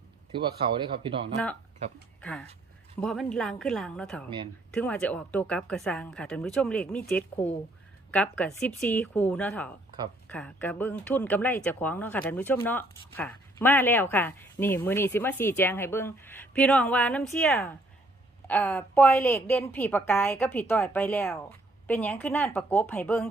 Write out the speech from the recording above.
ถือว่าเข้าเลยครับพี่น้องเนาะ เนาะ ครับ ค่ะบ่มันลางคือลางเนาะเฒ่า แม่น ถึงว่าจะออกตัวกลับก็สร้างค่ะท่านผู้ชมเลขมี7คู่กลับกับ14คู่เนาะเฒ่า ครับ ค่ะก็เบิ่งทุนกำไรเจ้าของเนาะค่ะท่านผู้ชมเนาะค่ะ มาแล้วค่ะ นี่มื้อนี้สิมาชี้แจงให้เบิ่งพี่น้องว่าน้ำเชี่ยปล่อยเลขเด่นพี่ประกายกับพี่ต้อยไปแล้ว เป็นหยังคือนานประกบให้เบิ่ง